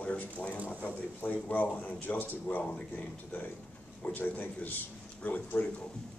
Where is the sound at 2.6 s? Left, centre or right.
Left.